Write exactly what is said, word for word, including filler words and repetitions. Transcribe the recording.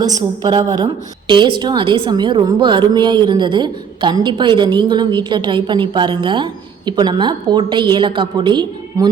சூப்பராக வரும். டேஸ்ட்டும் அதே சமயம் ரொம்ப அருமையாக இருந்தது. கண்டிப்பாக இதை நீங்களும் வீட்டில் ட்ரை பண்ணி பாருங்கள். இப்போ நம்ம போட்ட ஏலக்காய் பொடி.